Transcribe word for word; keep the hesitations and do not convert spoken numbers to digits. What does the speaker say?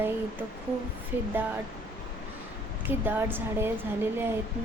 इथं खूप हे दाट इतकी दाट झाडे झालेले आहेत.